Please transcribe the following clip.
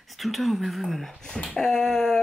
C'est tout le temps au mauvais moment.